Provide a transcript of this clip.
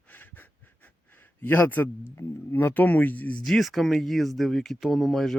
Я це на тому й з дисками їздив, які тонну майже.